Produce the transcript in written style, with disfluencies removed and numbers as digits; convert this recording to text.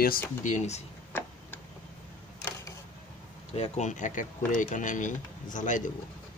দিয়ে নিছি। তো এখন এক এক করে এখানে আমি ঝালাই দেব।